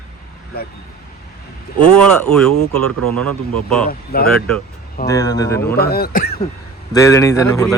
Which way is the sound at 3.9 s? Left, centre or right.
Left.